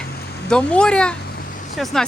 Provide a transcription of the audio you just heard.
До моря. Зараз.